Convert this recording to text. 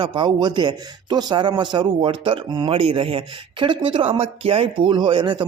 ભાવ વધે તો સારામાં સારું વળતર મળી રહે. ખેડૂત મિત્રો, આમાં ક્યાંય ભૂલ હોય અને